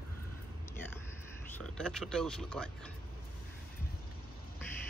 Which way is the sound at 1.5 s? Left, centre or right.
Centre.